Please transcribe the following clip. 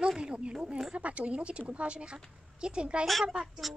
ลูกไงลูกเนี่ยลูกไงลูกทำปากจูอย่างนี้ลูกคิดถึงคุณพ่อใช่ไหมคะ คิดถึงใครให้ทำปากจู